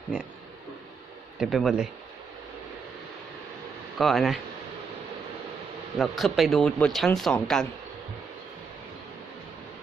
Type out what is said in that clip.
เนี่ย เต็มไปหมดเลย ก็นะ เราขึ้นไปดูบนชั้นสองกัน